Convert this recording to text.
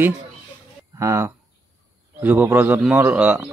যুৱ প্ৰজন্মৰ।